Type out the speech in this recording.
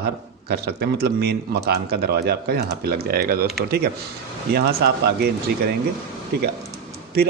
कर सकते हैं, मतलब मेन मकान का दरवाज़ा आपका यहाँ पे लग जाएगा दोस्तों, ठीक है। यहाँ से आप आगे एंट्री करेंगे, ठीक है। फिर।